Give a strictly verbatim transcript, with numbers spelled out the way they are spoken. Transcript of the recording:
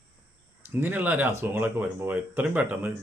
ഇങ്ങനെയുള്ള ഒരു അസുഖങ്ങളൊക്കെ വരുമ്പോൾ എത്രയും പെട്ടെന്ന്.